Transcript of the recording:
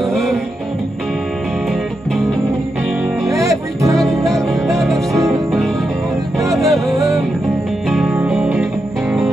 Every color of your love I've seen one another.